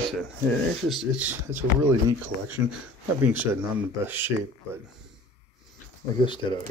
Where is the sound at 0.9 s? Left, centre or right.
Centre.